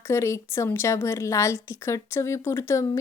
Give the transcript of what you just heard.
एक चमचाभर लाल तिखट, चवीपुरतं.